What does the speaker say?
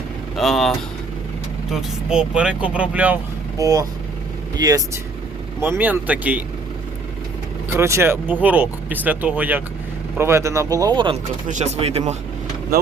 Тут впоперек обробляв, бо є момент такий. Коротше, бугорок після того, як проведена була оранка. Ну, зараз вийдемо на